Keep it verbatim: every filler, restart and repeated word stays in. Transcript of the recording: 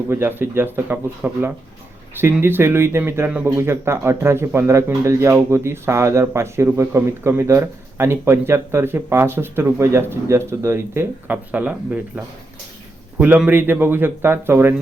रुपये जास्तीत जास्त कापूस खपला. सिंधी सेलू इथे मित्रांनो बघू शकता, अठराशे पंधरा क्विंटलची आवक होती, सहा हजार पाचशे रुपये कमीत कमी दर आणि पंच्याहत्तरशे पासष्ट रुपये जास्तीत जास्त दर इथे कापसाला भेटला. फुलंब्री इथे बघू शकता, चौऱ्याण्णव.